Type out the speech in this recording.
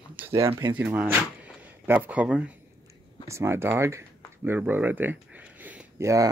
Today I'm painting my valve cover. It's my dog, little brother right there. Yeah.